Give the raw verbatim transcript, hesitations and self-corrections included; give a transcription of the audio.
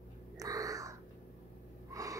Now.